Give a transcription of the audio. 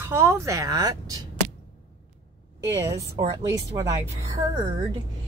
Call that is, or at least what I've heard,